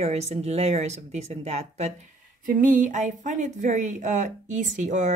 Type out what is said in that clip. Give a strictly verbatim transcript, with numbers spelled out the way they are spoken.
And layers of this and that. But for me, I find it very uh, easy or